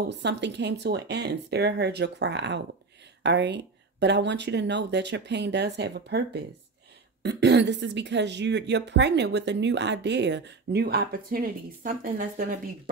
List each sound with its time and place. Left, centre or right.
0.2 s speech: right